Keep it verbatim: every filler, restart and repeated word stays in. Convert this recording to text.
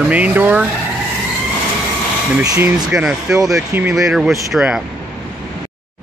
Main door. The machine's gonna fill the accumulator with strap.